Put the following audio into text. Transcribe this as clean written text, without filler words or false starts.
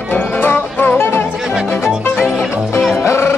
Oh, oh.